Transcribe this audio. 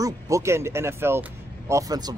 Bookend NFL offensive.